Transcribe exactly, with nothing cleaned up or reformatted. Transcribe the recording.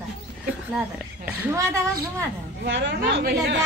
ल त घुमा त घुमा त।